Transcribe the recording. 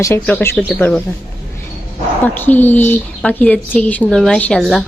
ভাষায় প্রকাশ করতে পারবো না। পাখি পাখি যাচ্ছে কি সুন্দর, মাশাআল্লাহ।